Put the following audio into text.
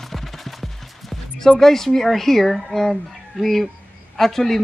So guys, we are here and we actually